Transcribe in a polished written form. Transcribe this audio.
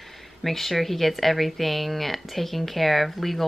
Make sure he gets everything taken care of legal.